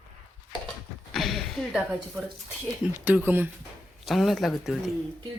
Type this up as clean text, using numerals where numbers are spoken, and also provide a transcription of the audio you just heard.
आणि तीळ टाकायचे परत. तीळ कमून चांगलाच लागत तीळ ते. तीळ.